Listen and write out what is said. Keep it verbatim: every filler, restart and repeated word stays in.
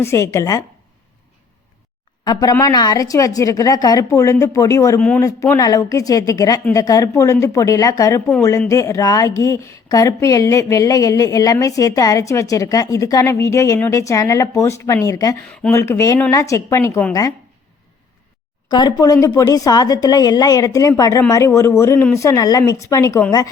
சேர்க்கலை. அப்புறமா நான் அரைச்சி வச்சிருக்கிற கருப்பு உளுந்து பொடி ஒரு மூணு ஸ்பூன் அளவுக்கு சேர்த்துக்கிறேன். இந்த கருப்பு உளுந்து பொடியில் கருப்பு உளுந்து, ராகி, கருப்பு எள்ளு, வெள்ளை எள்ளு எல்லாமே சேர்த்து அரைச்சி வச்சுருக்கேன். இதுக்கான வீடியோ என்னுடைய சேனலில் போஸ்ட் பண்ணியிருக்கேன். உங்களுக்கு வேணும்னா செக் பண்ணிக்கோங்க. கருப்பு உளுந்து பொடி சாதத்தில் எல்லா இடத்துலையும் படுற மாதிரி ஒரு ஒரு நிமிஷம் நல்லா மிக்ஸ் பண்ணிக்கோங்க.